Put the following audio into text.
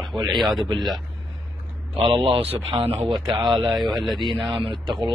والعياذ بالله. قال الله سبحانه وتعالى: أيها الذين آمنوا اتقوا الله.